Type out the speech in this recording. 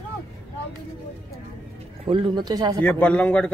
खोल लूँ मैं तो ऐसा। ये बल्लमगढ़।